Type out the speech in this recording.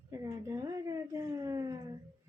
Radha Radha.